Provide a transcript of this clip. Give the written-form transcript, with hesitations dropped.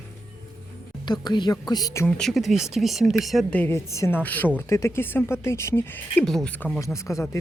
Такий як костюмчик 289 ціна, шорти такі симпатичні і блузка, можна сказати.